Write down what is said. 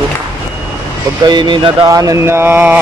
Pag kayo may nadaanan na.